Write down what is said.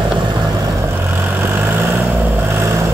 (no speech)